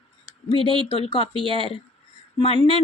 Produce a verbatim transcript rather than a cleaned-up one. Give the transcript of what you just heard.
விடை தொல்காப்பியர். மன்னன்.